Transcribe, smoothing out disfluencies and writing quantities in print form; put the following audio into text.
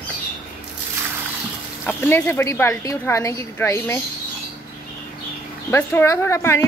अपने से बड़ी बाल्टी उठाने की ट्राई में बस थोड़ा थोड़ा पानी।